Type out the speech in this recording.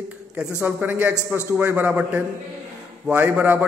कैसे सॉल्व करेंगे? X plus 2y बराबर 10, y बराबर।